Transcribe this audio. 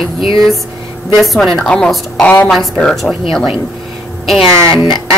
Use this one in almost all my spiritual healing. And